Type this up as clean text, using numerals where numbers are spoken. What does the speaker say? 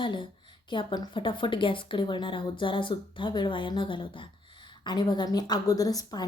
झालं की आपण फटाफट गॅसकडे वळणार आहोत, जरासुद्धा वेळ वाया न घालवता. आणि बघा, मी अगोदरच पाणी.